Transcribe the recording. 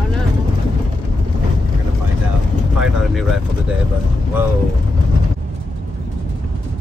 I don't know. We're gonna find out. Probably not a new rifle today, but whoa.